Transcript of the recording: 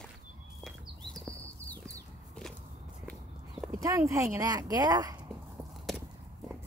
Your tongue's hanging out, gal.